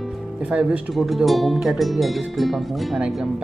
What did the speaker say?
If I wish to go to the home category, I just click on home and I come